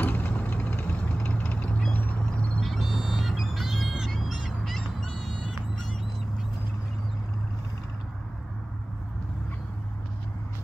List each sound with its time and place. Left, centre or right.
0.0 s vehicle: left
2.6 s bird: centre